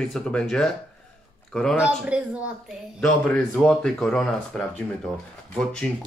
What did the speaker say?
I co to będzie? Korona? Dobry złoty. Dobry złoty korona. Sprawdzimy to w odcinku.